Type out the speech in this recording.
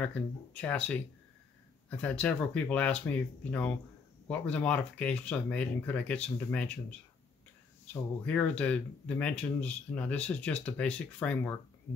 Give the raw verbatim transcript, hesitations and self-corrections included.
American chassis. I've had several people ask me, you know, what were the modifications I've made and could I get some dimensions? So here are the dimensions. Now this is just the basic framework.